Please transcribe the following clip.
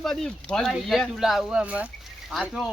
બધી ભલ કઈ ગટુ લાવું આમાં. આ તો.